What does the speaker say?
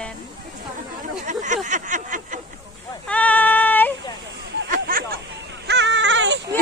Hi. Hi.